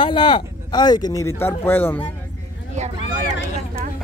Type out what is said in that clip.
Ay, que ni gritar puedo, me.